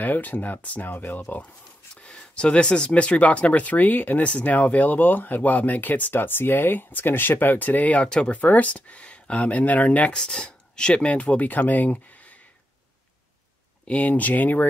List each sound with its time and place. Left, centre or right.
0.0 s speech: left
2.0 s speech: centre
13.8 s speech: left